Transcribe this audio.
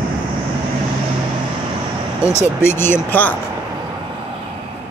Into Biggie and Pac.